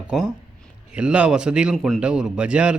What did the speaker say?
இருக்கும். எல்லா வசதிகளும் கொண்ட ஒரு பஜார்.